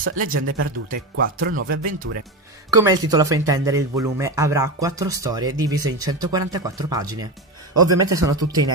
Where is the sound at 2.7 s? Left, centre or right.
Centre.